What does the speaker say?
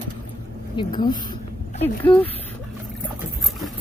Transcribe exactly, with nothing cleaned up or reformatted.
You goof. You goof.